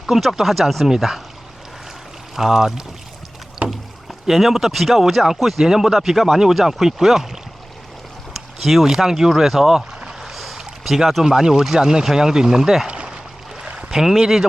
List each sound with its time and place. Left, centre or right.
0.1 s speech: centre
2.3 s speech: centre
3.6 s rowboat: right
4.3 s speech: centre
8.6 s speech: centre
13.7 s a sound: right
14.0 s speech: centre